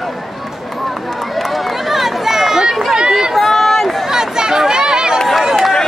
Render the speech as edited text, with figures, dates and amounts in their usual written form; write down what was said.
Come on, Zach. Looking good, Deep Ron. Come on, Zach.